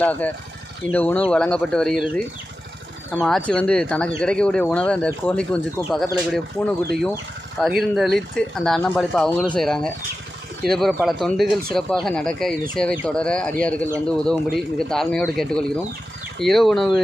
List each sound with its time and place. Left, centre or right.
0.0 s speech: centre